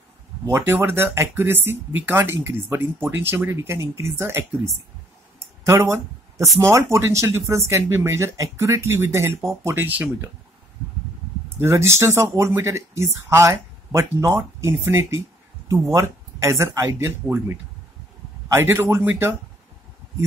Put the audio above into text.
Whatever the accuracy, we can't increase, but in potentiometer we can increase the accuracy. Third one, the small potential difference can be measured accurately with the help of potentiometer. The resistance of voltmeter is high but not infinity to work as an ideal voltmeter. Ideal voltmeter is